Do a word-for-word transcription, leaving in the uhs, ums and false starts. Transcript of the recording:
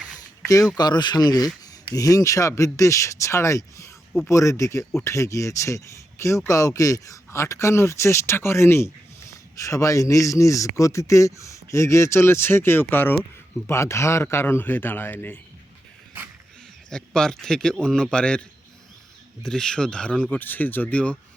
কেউ কারোর সঙ্গে হিংসা বিদ্বেষ ছাড়াই উপরের দিকে উঠে গিয়েছে, কেউ কাউকে আটকানোর চেষ্টা করেনি। সবাই নিজ নিজ গতিতে এগিয়ে চলেছে, কেউ কারো বাধার কারণ হয়ে দাঁড়ায়নি। এক পার থেকে অন্য পারের দৃশ্য ধারণ করছি, যদিও।